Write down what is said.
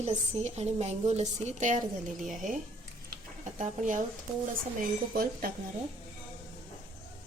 लस्सी आणि मँगो लस्सी तयार झालेली आहे. आता आपण यावर थोडंसं मँगो पल्प टाकणार आहोत.